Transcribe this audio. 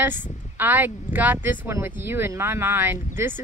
Yes, I got this one with you in my mind. This